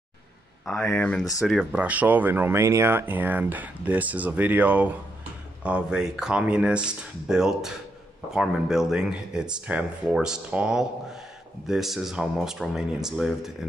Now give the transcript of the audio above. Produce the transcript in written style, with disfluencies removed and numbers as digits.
I am in the city of Brasov in Romania, and this is a video of a communist-built apartment building. It's 10 floors tall. This is how most Romanians lived in